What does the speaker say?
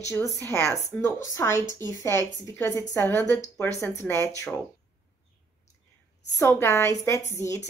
Juice has no side effects because it's 100% natural. So guys, that's it.